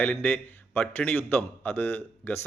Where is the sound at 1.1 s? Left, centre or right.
Left.